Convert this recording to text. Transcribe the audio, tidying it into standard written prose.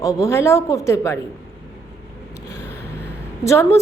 অবহেলাও করতে পারি। জন্ম।